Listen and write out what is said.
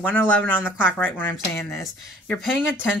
1:11 on the clock right when I'm saying this. You're paying attention.